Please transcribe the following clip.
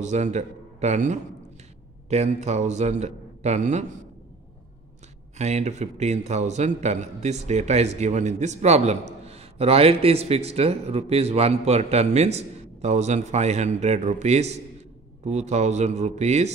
Ton, 10,000 ton and 15,000 ton. This data is given in this problem. Royalty is fixed rupees 1 per ton means 1500 rupees, 2000 rupees.